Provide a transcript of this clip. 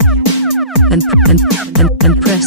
And press.